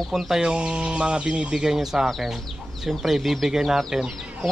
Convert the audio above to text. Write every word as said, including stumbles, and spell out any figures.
Pupunta yung mga binibigay niyo sa akin. Siyempre, bibigay natin. Kung